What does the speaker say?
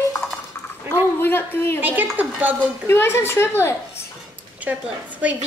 Oh, we got three of them. I get the bubble gum. You guys have triplets. Triplets. Wait,